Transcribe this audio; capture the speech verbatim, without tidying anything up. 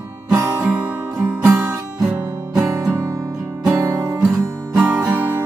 (no speech)